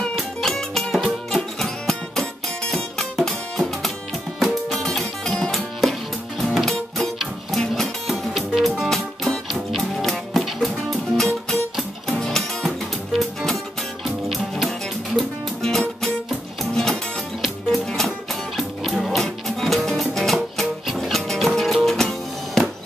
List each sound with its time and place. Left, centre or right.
0.4 s music: centre
17.4 s music: centre